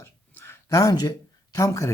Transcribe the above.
Daha önce tam kare.